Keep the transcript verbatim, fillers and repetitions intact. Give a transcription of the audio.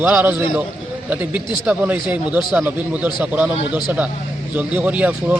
দোয়ার আরজ রইল যাতে ভিত্তি স্থাপন হয়েছে এই মুদরসা, নবীন মুদরসা, কোরআন মুদরসাটা জলদি করিয়া পূরণ।